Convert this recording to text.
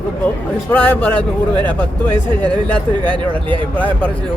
ഇപ്പോൾ അഭിപ്രായം പറയാൻ 100 പേരാ, 10 പൈസ ചിലവില്ലാത്തൊരു കാര്യമാണല്ലേ അഭിപ്രായം പറഞ്ഞു.